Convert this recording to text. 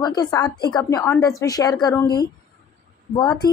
के साथ एक अपने on recipe share करूंगी। बहुत ही।